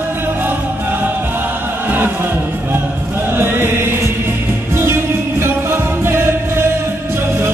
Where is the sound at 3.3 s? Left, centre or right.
Right.